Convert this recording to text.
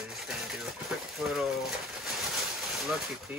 I'm just gonna do a quick little look at